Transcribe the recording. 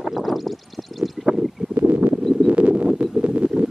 (no speech)